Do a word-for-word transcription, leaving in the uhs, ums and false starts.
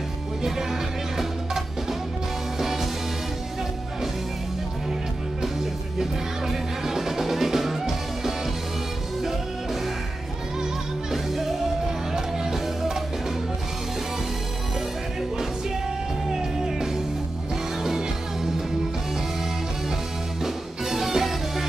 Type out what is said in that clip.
When you're down and out. Nobody gives a damn about you when you're down and out. Nobody, no, no, no, no. Nobody wants you. Everybody.